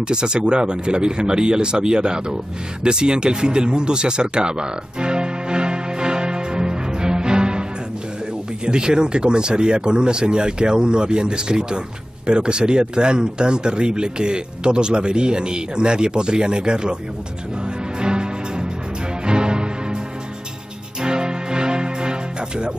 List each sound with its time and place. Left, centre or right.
0.1 s speech: right
2.8 s music: right
8.6 s speech: right
18.0 s music: right
21.0 s music: right